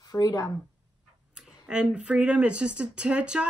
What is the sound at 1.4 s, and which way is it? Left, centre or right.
Speech, centre.